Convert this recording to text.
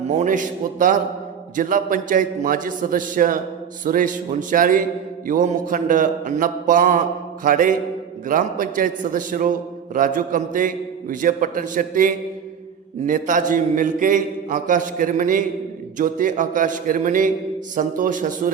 ಮೌನೇಶ್ ಪೊದ್ದಾರ್, ಜಿಲ್ಲಾ ಪಂಚಾಯತ್ ಮಾಜಿ ಸದಸ್ಯ ಸುರೇಶ್ ಹುಣಸಾಳಿ, ಯುವ ಮುಖಂಡ ಅಣ್ಣಪ್ಪ ಖಾಡೆ, ಗ್ರಾಮ ಪಂಚಾಯತ್ ಸದಸ್ಯರು ರಾಜು ಕಮ್ತೆ, ವಿಜಯ ಪಟ್ಟಣಶೆಟ್ಟಿ, ನೇತಾಜಿ ಮಿಲ್ಕೆ, ಆಕಾಶ್ ಕೆರೆಮನಿ, ಜ್ಯೋತಿ ಆಕಾಶ್ ಕೆರೆಮನಿ, ಸಂತೋಷ್ ಹಸೂರೆ.